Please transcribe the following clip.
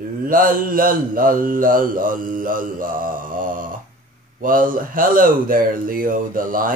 La la la la la la la. Well, hello there, Leo the Lion.